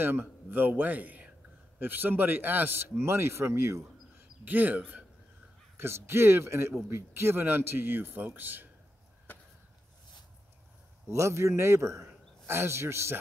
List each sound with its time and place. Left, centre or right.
0.0 s a man's voice: right
4.5 s speech: right
5.8 s a man's voice: right
11.1 s a man's voice: right